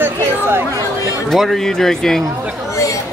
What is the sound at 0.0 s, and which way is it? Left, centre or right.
Chatter, right.